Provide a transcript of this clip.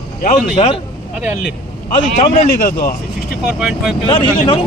ಯಾವುದು ಸರ್? ಅದೇ ಅಲ್ಲಿ. ಅದು ಚಾಮರಹಳ್ಳಿದು ಅದು. 64.5. ಸರ್, ಇದು ನಮ್ಗೆ.